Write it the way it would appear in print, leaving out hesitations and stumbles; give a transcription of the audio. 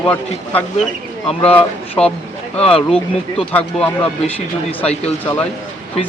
ঠিক থাকবে, আমরা সব রোগমুক্ত থাকবো আমরা বেশি যদি সাইকেল চালাই।